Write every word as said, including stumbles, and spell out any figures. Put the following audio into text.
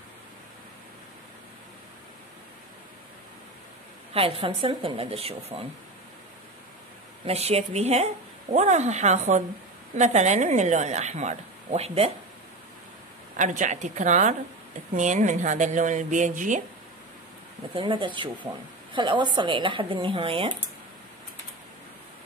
هاي الخمسة مثل ما تشوفون مشيت بيها. وراها حاخذ مثلا من اللون الأحمر وحدة، أرجع تكرار اثنين من هذا اللون البيجي مثل ما تشوفون. خل أوصل إلى حد النهاية.